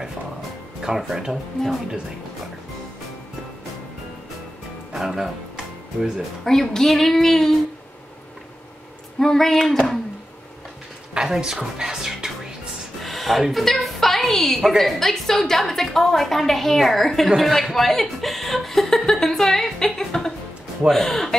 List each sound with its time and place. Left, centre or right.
0.9 s speech: centre
1.3 s speech: centre
4.9 s music: centre
6.4 s a woman's voice: centre
9.2 s a woman's voice: centre
11.1 s speech: centre
13.0 s a woman's voice: centre
19.0 s music: centre
20.9 s a woman's voice: centre